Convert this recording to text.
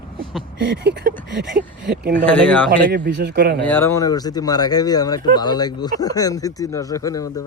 কিন্তু অনেকে বিশ্বাস করে না। আমি আরো মনে করছি তুই মারা খাইবি, আমার একটু ভালো লাগবে, তুই 900 কয়েনের মধ্যে।